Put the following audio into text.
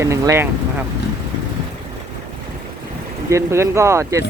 1แรงนะครับ ยืนพื้นก็